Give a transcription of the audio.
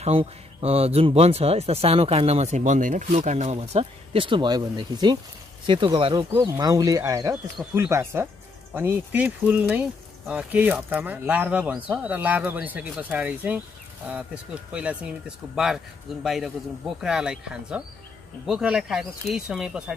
ठाउँ जुन बन्छ, यस्ता सानो काण्डमा चाहिँ बन्दैन, ठुलो काण्डमा बन्छ। त्यस्तो भयो भनेदेखि चाहिँ सेतो गवारोको माउले आएर त्यसमा फुल पार्छ अनि त्यही फुल नै केही हप्तामा लार्भा बन्छ र लार्भा बनिसके पछाडि चाहिँ त्यसको पहिला चाहिँ त्यसको बार्क जुन बाहिरको जुन बोक्रालाई खान्छ, बोक्रालाई खाएको केही समय पछाडि।